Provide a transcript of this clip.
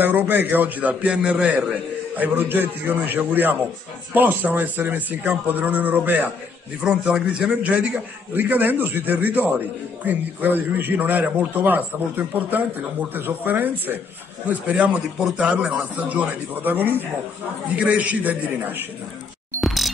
Europee che oggi dal PNRR ai progetti che noi ci auguriamo possano essere messi in campo dall'Unione Europea di fronte alla crisi energetica, ricadendo sui territori. Quindi quella di Fiumicino è un'area molto vasta, molto importante, con molte sofferenze. Noi speriamo di portarla in una stagione di protagonismo, di crescita e di rinascita.